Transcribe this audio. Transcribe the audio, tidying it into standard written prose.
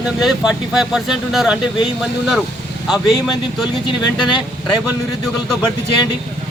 45% ఉన్నారు, అంటే 1000 మంది ఉన్నారు. ఆ 1000 మందిని తొలగించిన వెంటనే ట్రైబల్ నిరుద్యోగులతో భర్తీ చేయండి.